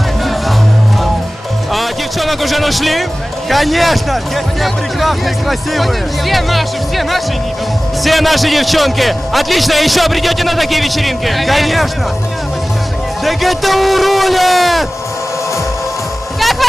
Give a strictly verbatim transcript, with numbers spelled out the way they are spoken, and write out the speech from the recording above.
А девчонок уже нашли? Конечно, все прекрасные, красивые. Все наши, все наши. Все наши девчонки. Отлично, еще придете на такие вечеринки? Конечно. Д Г Т У рулит! Как